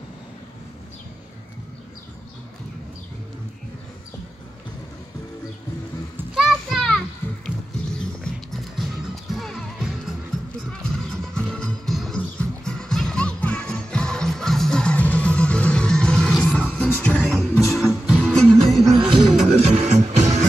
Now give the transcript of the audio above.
Tata! Something strange in your neighborhood.